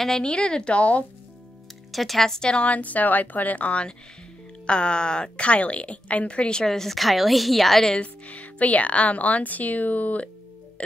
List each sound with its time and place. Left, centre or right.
0.2 s a woman's voice: left
0.7 s speech: left
1.9 s a woman's voice: centre
2.5 s speech: left
4.6 s a woman's voice: left
6.6 s a woman's voice: centre
8.0 s speech: left